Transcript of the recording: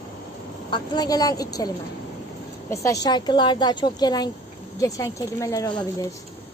Aklına gelen ilk kelime. Mesela şarkılarda çok gelen geçen kelimeler olabilir.